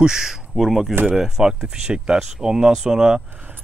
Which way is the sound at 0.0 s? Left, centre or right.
Centre.